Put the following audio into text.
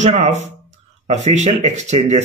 Of official exchanges.